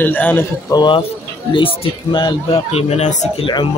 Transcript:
الآن في الطواف لاستكمال باقي مناسك العمرة.